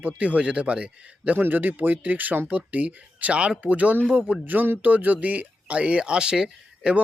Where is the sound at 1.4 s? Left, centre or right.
Right; by 6.9 s centre.